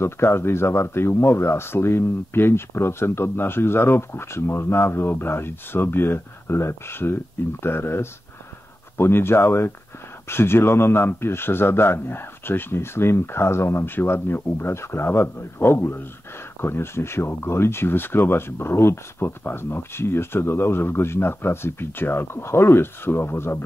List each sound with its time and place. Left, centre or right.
0.0 s speech: left